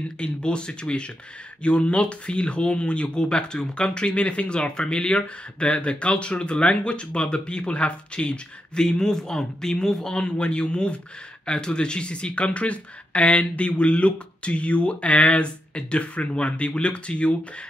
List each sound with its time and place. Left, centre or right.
0.2 s speech: left